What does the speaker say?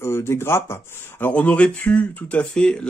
des grappes. Alors on aurait pu tout à fait,